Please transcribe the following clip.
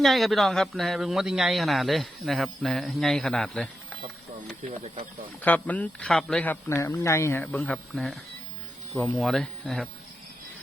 ใหญ่ครับพี่น้องครับนะฮะเป็นงัวที่ใหญ่ขนาดเลยนะครับนะฮะใหญ่ขนาดเลย ครับตอนที่ว่าจะครับตอน ครับมันขับเลยครับนะฮะมันใหญ่ฮะเบิ้งครับนะฮะ ตัวมัวเลยนะครับ